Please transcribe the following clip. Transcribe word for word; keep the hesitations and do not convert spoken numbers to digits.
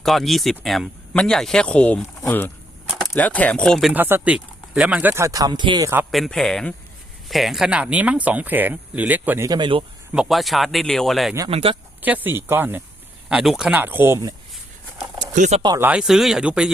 ก้อน ยี่สิบ แอมป์มันใหญ่แค่โคม เออ แล้วแถมโคมเป็นพลาสติก แล้วมันก็ทำเท่ครับ เป็นแผง แผงขนาดนี้มั้งสองแผง หรือเล็กกว่านี้ก็ไม่รู้ บอกว่าชาร์จได้เร็วอะไรอย่างเงี้ย มันก็แค่สี่ก้อนเนี่ย อ่ะดูขนาดโคมเนี่ย คือสปอตไลท์ซื้ออย่าดูไป